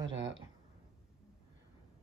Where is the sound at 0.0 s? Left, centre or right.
Right.